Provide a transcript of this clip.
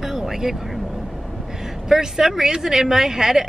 Oh, I get caramel. For some reason in my head,